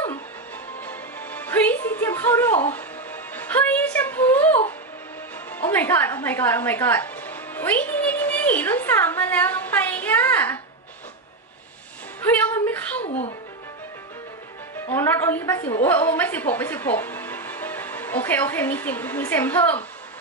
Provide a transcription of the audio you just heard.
ม เฮ้ย CGM เข้าด้วยเหรอ เฮ้ยแชมพู Oh my god, oh my god, oh my god อุ้ยนี่นี่นี่นี่รุ่น3มาแล้วน้องไปอ่ะ เฮ้ยเอามันไม่เข้าเหรอ อ๋อ not only ป่ะ16โอ้ยโอ้ไม่16ไม่16โอเค โอเค มีซิมมีเซมเพิ่ม